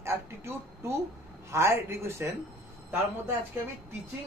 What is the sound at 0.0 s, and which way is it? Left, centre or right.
Speech, right.